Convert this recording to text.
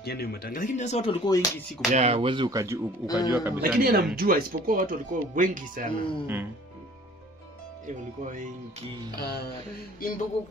Nikienda hiyo matanga. Lakini sasa watu walikuwa wengi siku. Yeah, huwezi ukajua kabisa. Lakini anamjua isipokuwa watu walikuwa wengi sana. Walikuwa wengi. Ah, imbuku.